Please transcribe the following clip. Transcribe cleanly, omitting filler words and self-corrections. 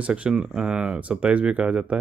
Section 27 भी कहा जाता है।